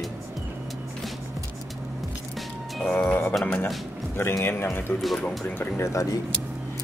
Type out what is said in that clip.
Apa namanya, ngeringin yang itu juga belum kering-kering dari tadi.